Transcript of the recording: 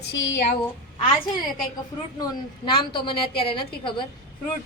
પછી આવો આ છે ને કંઈક ફ્રૂટનું નામ તો મને અત્યારે નથી ખબર, ફ્રૂટ.